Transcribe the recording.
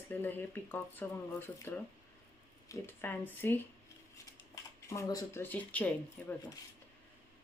असलेलं हे पिकॉकचं मंगळसूत्र with fancy मंगळसूत्राची chain. हे बघा.